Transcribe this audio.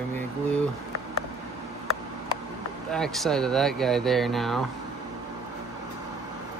I'm gonna glue the back side of that guy there now.